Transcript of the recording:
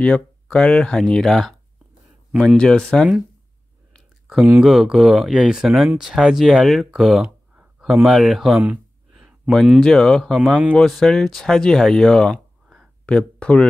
역갈하니라. 먼저선 근거 그, 여기서는 차지할 그, 험할 험, 먼저 험한 곳을 차지하여 베풀.